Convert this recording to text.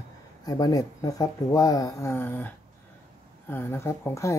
Ibanez นะครับ หรือว่า นะครับของค่าย